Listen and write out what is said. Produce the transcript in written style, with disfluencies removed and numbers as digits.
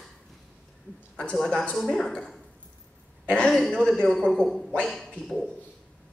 Until I got to America. And I didn't know that there were quote unquote white people.